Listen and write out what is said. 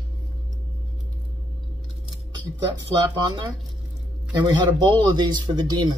Keep that flap on there. And we had a bowl of these for the demon.